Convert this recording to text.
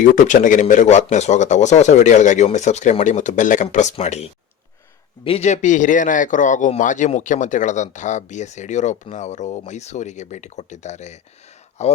YouTube ಚಾನಲ್ಗೆ ನಿಮ್ಮೆಲ್ಲರಿಗೂ ಆತ್ಮೀಯ ಸ್ವಾಗತ. ಹೊಸ ಹೊಸ ವಿಡಿಯೋಗಳಿಗಾಗಿ ಒಮ್ಮೆ ಸಬ್ಸ್ಕ್ರೈಬ್ ಮಾಡಿ ಮತ್ತು bell icon press ಮಾಡಿ. ಬಿಜೆಪಿ ಹಿರಿಯ ನಾಯಕರು ಹಾಗೂ ಮಾಜಿ ಮುಖ್ಯಮಂತ್ರಿಗಳಾದಂತಹ ಬಿ.ಎಸ್. ಯಡಿಯೂರಪ್ಪನವರು ಮೈಸೂರಿಗೆ ಭೇಟಿ ಕೊಟ್ಟಿದ್ದಾರೆ. ಅವರು.